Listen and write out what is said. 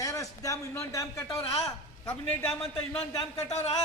KRS dam ಇನ್ನೊಂದು dam ಕಟ್ಟವ್ರ? Kabini dam ಅಂತ ಇನ್ನೊಂದು ಡ್ಯಾಮ್ ಕಟ್ಟವ್ರ?